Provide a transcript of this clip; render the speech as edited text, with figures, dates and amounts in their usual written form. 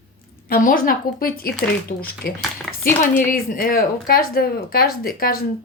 А можна купити і три тушки. Всі вони різні, у кожен.